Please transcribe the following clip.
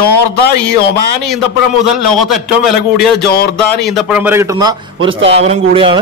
Jordan ഈ Oman ഈന്തപ്പഴം മുതൽ ലോകത്തെ ഏറ്റവും വില കൂടിയ ജോർദാൻ ഈന്തപ്പഴം വരെ കിട്ടുന്ന ഒരു സ്ഥാപനം കൂടിയാണ്.